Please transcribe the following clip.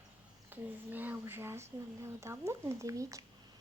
Це не ужасно, неудобно, не дивіться.